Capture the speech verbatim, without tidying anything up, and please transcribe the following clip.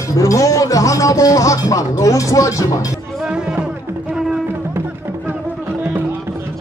Behold the Honorable Hackman Owusu Ajima.